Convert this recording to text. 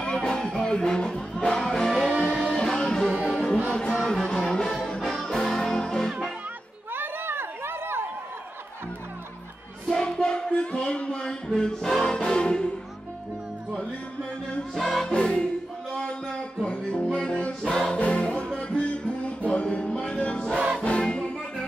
Somebody call my name. Calling my name. Lord, calling my name. All my people calling my name. Mama.